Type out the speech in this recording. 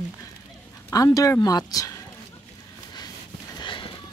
Andermatt.